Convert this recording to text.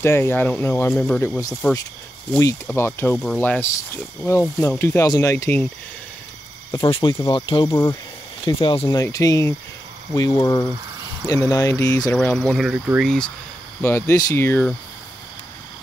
Day, I don't know. I remembered it was the first week of October last, well, no, 2019. The first week of October 2019, we were in the 90s and around 100 degrees. But this year,